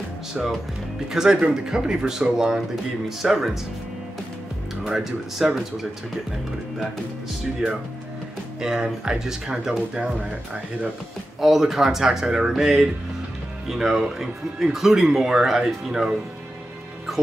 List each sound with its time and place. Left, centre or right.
0.3 s speech: centre
4.8 s speech: centre
8.5 s speech: centre
11.4 s speech: centre